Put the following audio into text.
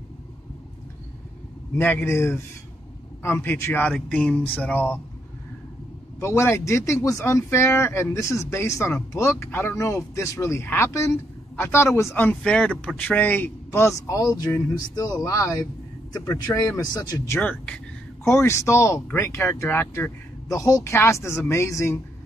negative, unpatriotic themes at all. But what I did think was unfair, and this is based on a book, I don't know if this really happened. I thought it was unfair to portray Buzz Aldrin, who's still alive, to portray him as such a jerk. Corey Stoll, great character actor. The whole cast is amazing.